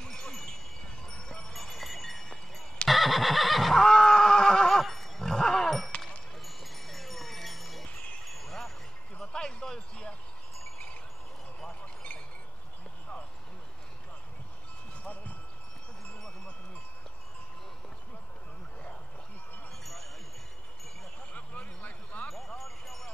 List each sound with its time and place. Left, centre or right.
0.0 s wind chime: left
1.0 s music: centre
1.5 s a sound: centre
2.9 s neigh: centre
3.8 s neigh: centre
4.8 s music: centre
5.3 s roaring cats: centre
6.4 s wind chime: centre
9.2 s basketball bounce: centre
10.6 s wind chime: left
11.8 s clink: left
19.8 s wind chime: centre
21.3 s a sound: left
22.3 s a sound: centre